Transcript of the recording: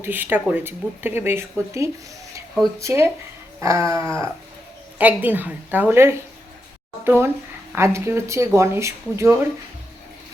প্রতিষ্ঠা করেছি। বুধ থেকে বৃহস্পতি হচ্ছে একদিন হয়। তাহলে আজকে হচ্ছে গণেশ পুজোর।